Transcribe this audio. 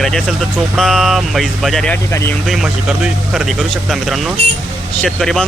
करायची असेल तर चोपडा म्हैस बाजार या ठिकाणी येऊन तुम्ही म्हशी खरेदी करू शकता मित्रांनो. शेतकरी बांधव.